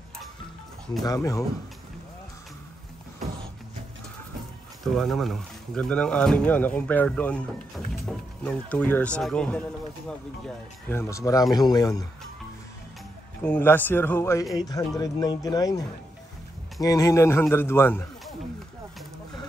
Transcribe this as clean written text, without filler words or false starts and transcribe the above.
Ang dami ho. Tuwa naman oh. Ang ganda ng ani niya na compare doon nung 2 years ago. Yan, mas marami ho ngayon. Kung last year ho ay 899, ngayon ho 901.